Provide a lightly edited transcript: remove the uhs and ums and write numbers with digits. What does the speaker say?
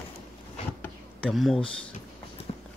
The most.